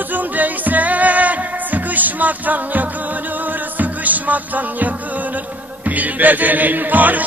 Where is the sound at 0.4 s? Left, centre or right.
Right.